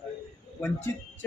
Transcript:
वंचितच्या.